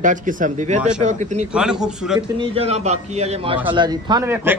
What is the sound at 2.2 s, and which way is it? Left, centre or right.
A man's voice, centre.